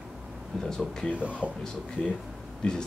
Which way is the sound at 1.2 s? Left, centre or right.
Right.